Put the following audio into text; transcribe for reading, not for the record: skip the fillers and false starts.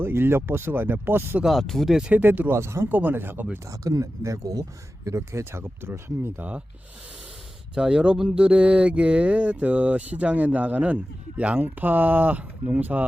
인력 버스가 아니라 버스가 두 대, 세 대 들어와서 한꺼번에 작업을 다 끝내고 이렇게 작업들을 합니다. 자, 여러분들에게 시장에 나가는 양파 농사.